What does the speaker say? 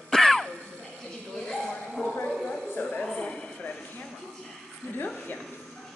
Sodas, but I have a camera on. You do? Yeah.